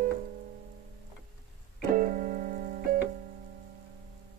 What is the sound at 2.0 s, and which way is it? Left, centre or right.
Piano, right.